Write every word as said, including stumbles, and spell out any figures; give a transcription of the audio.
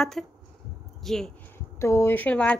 ये तो शलवार।